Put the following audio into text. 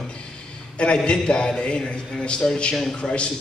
And I did that, eh? And I started sharing Christ with